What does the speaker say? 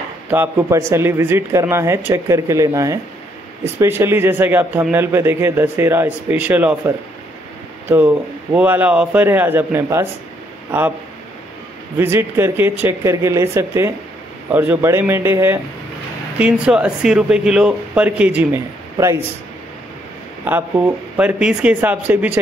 तो आपको personally visit करना है, चेक करके लेना है। स्पेशली जैसा कि आप थंबनेल पे देखें, दशहरा स्पेशल ऑफ़र, तो वो वाला ऑफ़र है आज अपने पास। आप विज़िट करके चेक करके ले सकते हैं। और जो बड़े मेंढे हैं 380 रुपये किलो पर केजी में है प्राइस। आपको पर पीस के हिसाब से भी चाहिए।